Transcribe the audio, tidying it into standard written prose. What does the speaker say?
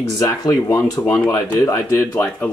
Exactly one-to-one what I did. I did like a